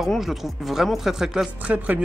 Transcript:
Je le trouve vraiment très très classe, très premium.